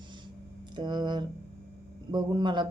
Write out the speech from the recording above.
तर बघून मला.